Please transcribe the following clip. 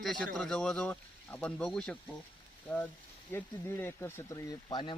ते क्षेत्र जवळजवळ आपण बघू शकतो का 1 ते 1.5 एकर क्षेत्र हे पाण्या.